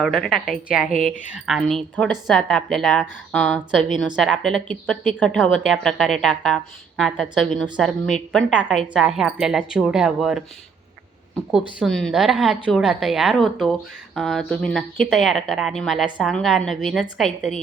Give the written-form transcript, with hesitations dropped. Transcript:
Powder टाकायची आहे आणि थोडंसं आता आपल्याला चवीनुसार आपल्याला कितपत तिखट हवं त्या प्रकारे टाका. आता चवीनुसार मीठ पण टाकायचं आहे आपल्याला चिवड्यावर. खूप सुंदर हा चिवडा तयार होतो. तुम्ही नक्की तयार करा आणि मला सांगा नवीनच काहीतरी.